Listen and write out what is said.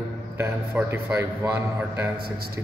tan 45 1 और tan 60।